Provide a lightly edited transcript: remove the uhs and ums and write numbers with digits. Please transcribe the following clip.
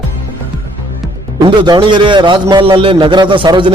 ಇಂದು ದಾವಣಗೆರೆಯ ರಾಜ್ಮಹಲ್ನಲ್ಲಿ ನಗರದ ಸಾರ್ವಜನಿಕ.